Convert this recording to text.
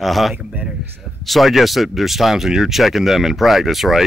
Make them better and stuff. So I guess that there's times when you're checking them in practice, right?